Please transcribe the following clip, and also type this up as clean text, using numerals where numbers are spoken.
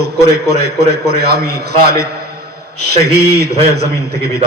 করে করে করে করে আমি খালিদ শহীদ হয়ে জমিন থেকে বিদায়।